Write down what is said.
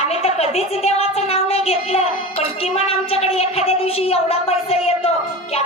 आम्ही तर कधीच देवाचं नाव नाही घेतलं, पण किमान आमच्याकडे एखाद्या दिवशी एवढा पैसा येतो की.